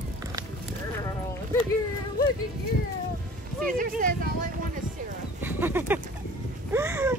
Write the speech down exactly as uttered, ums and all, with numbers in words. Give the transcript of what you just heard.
Girl, good girl, good girl. Caesar says all I want is Sarah.